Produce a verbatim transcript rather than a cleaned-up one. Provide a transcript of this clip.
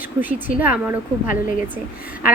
খুশি ছিল, আমারও খুব ভালো লেগেছে। আর।